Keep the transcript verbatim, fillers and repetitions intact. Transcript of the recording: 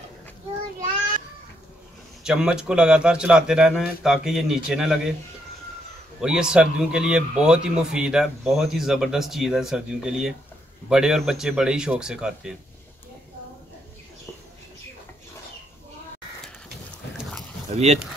चम्मच को लगातार चलाते रहना है ताकि ये नीचे ना लगे। और ये सर्दियों के लिए बहुत ही मुफीद है, बहुत ही ज़बरदस्त चीज़ है सर्दियों के लिए। बड़े और बच्चे बड़े ही शौक़ से खाते हैं। अभी ये।